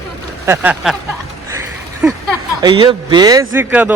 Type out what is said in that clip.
ಅಯ್ಯೋ, ಬೇಸಿಕ್ ಅದು.